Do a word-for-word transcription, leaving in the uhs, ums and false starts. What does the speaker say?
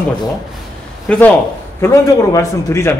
거죠. 그래서 결론적으로 말씀드리자면.